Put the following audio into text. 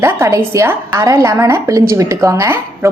கடைசியாக அரை லெமனை பிழிஞ்சு விட்டுக்கோங்க.